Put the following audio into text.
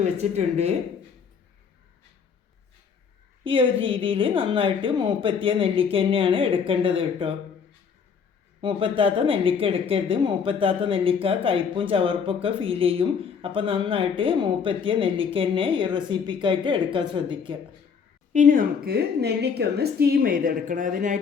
വെച്ചിട്ടുണ്ട്. ഈ ഒരു രീതിയിൽ നന്നായിട്ട് മൂപ്പെത്തിയ നെല്ലിക്ക തന്നെയാണ് എടുക്കേണ്ടത് കേട്ടോ. മൂപ്പത്താത്ത നെല്ലിക്ക എടുക്കരുത്. മൂപ്പത്താത്ത നെല്ലിക്ക കയ്പും ചവർപ്പൊക്കെ ഫീൽ ചെയ്യും. അപ്പോൾ നന്നായിട്ട് മൂപ്പെത്തിയ നെല്ലിക്ക തന്നെ ഈ റെസിപ്പിക്കായിട്ട് എടുക്കാൻ ശ്രദ്ധിക്കുക. ഇനി നമുക്ക് നെല്ലിക്ക ഒന്ന് സ്റ്റീം ചെയ്തെടുക്കണം. അതിനായിട്ട്